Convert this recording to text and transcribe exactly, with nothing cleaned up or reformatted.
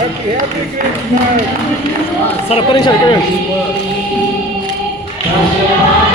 Sir, ఒక్క నిమిషం, ఒక్క నిమిషం.